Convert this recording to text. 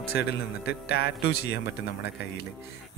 സൈഡിൽ നിന്നിട്ട് ടാറ്റു ചെയ്യാൻ പറ്റും നമ്മുടെ കയ്യിൽ.